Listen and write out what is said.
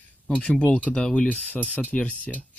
В общем, болт когда вылез с отверстия.